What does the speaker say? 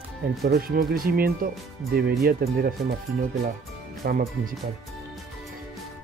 El próximo crecimiento debería tender a ser más fino que la rama principal.